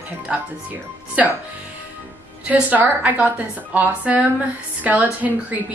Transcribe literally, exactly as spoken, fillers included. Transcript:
Picked up this year. So to start, I got this awesome skeleton creepy